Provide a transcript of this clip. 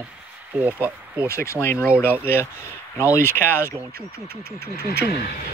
4, 6 lane road out there, and all these cars going choom, choom, choom, choom, choom, choom, choom.